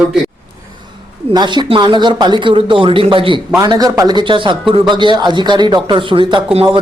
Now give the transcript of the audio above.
नाशिक महानगरपालिकेविरुद्ध होर्डिंगबाजी. महानगरपालिकेच्या सातपूर विभागीय अधिकारी डॉक्टर सुनीता कुमावत.